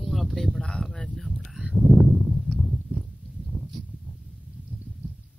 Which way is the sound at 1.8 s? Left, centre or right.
Centre.